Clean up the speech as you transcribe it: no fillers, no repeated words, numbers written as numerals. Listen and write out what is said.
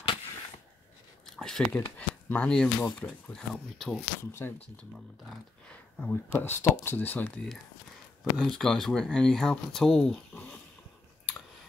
I figured Manny and Roderick would help me talk some sense into Mum and Dad, and we put a stop to this idea. But those guys weren't any help at all.